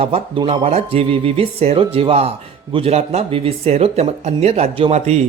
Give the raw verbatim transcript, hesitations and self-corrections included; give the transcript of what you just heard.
અમદાવાદ, લુણાવાડા જેવી વિવિધ શહેરો જેવા ગુજરાતના વિવિધ શહેરો તેમજ અન્ય રાજ્યોમાંથી.